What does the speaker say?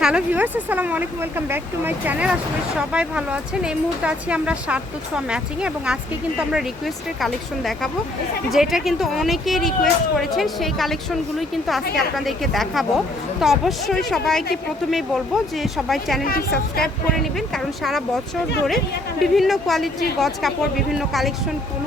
Hello viewers, আসসালামু আলাইকুম, welcome back to my channel. আসলে সবাই ভালো আছেন। এই মুহূর্তে আছি আমরা সার্থ ছোঁয়া ম্যাচিংয়ে এবং আজকে কিন্তু আমরা রিকোয়েস্টের কালেকশন দেখাবো, যেটা কিন্তু অনেকেই রিকোয়েস্ট করেছেন, সেই কালেকশনগুলোই কিন্তু আজকে আপনাদেরকে দেখাবো। তো অবশ্যই সবাইকে প্রথমেই বলবো যে সবাই চ্যানেলটি সাবস্ক্রাইব করে নেবেন, কারণ সারা বছর ধরে বিভিন্ন কোয়ালিটির গজ কাপড়, বিভিন্ন কালেকশন।